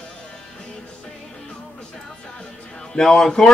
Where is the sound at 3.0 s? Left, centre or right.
Centre.